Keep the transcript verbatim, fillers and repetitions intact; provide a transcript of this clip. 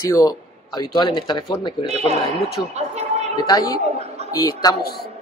Sido habitual en esta reforma, que es una reforma de mucho detalle, y estamos.